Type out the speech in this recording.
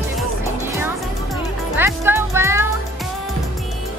Let's go, Belle!